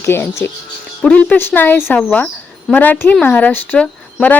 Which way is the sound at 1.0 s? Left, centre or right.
Centre.